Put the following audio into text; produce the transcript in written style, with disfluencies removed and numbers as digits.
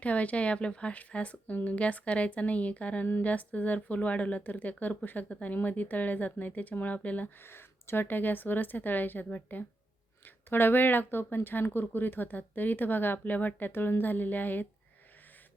ठेवायचे आहे. आपल्या fast fast gas करायचा नाही आहे, कारण जास्त जर फुल वाढवलं तर त्या करपू शकतात आणि मध्ये तळल्या जात नाही. त्याच्यामुळे आपल्याला छोट्या गॅसवरच त्या तळायच्यात भट्ट्या. थोडा वेळ लागतो पण छान कुरकुरीत होतात. तर इथं बघा आपल्या भट्ट्या तळून झालेल्या आहेत.